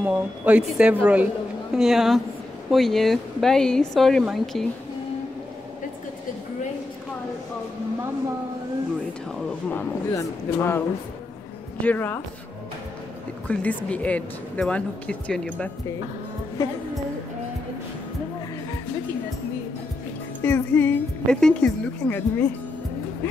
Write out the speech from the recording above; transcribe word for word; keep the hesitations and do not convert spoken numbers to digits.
Oh, it's several. Yeah. Oh yeah. Bye. Sorry, monkey. Let's go to the Great Hall of Mammals. Great Hall of Mammals. These are the mammals. Giraffe. Could this be Ed, the one who kissed you on your birthday? Oh, hello, Ed. No, he's looking at me. Is he? I think he's looking at me.